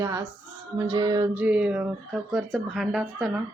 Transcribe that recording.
Gas म्हणजे जे कुकरचं भांडं असतं ना.